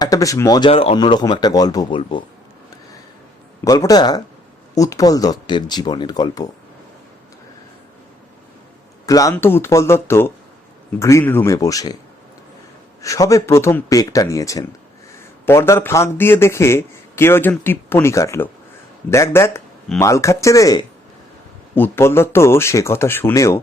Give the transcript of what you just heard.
একটা বেশ মজার অন্যরকম একটা গল্প বলবো। গল্পটা উৎপল দত্তের জীবনের গল্প। ক্লান্ত উৎপল দত্ত গ্রিন রুমে বসে সবে প্রথম পেকটা নিয়েছেন। পর্দার ফাঁক দিয়ে দেখে কেউ একজন টিপ্পনি কাটল, দেখ দেখ মাল খাচ্ছে রে। উৎপল দত্ত সে কথা শুনেও